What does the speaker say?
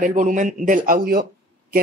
El volumen del audio.